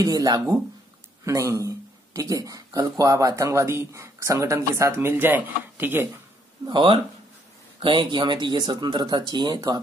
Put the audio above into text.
लिए लागू नहीं है। ठीक है, कल को आप आतंकवादी संगठन के साथ मिल जाएं, ठीक है, और कहें कि हमें तो ये स्वतंत्रता चाहिए, तो आप।